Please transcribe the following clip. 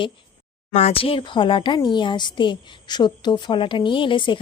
মাঝের ফলাটা নিয়ে আসতে। সত্য ফলাটা নিয়ে এলে।